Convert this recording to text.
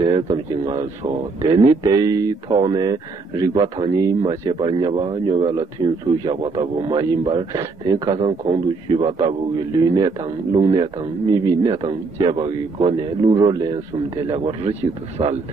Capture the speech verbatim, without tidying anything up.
ཙམ གྱི ངལ གསོ། དེ ནི དེའི ཐོག ནས རིག པ དྭངས སྙིགས མ ཕྱེད པར ཉ པ ཉོ བ ལ ཐུན ཚུགས བཞག པ ལྟ བུ མ ཡིན པར དེ ཁ སང གོང དུ ཞུས པ ལྟ བུ གི ལུས གནད དང རླུང གནད དང དམིགས པའི གནད དང བཅས པ གི སྒོ ནས རླུང རོ ལན གསུམ དེ ལེགས པར ཞིག ཏུ བསལ།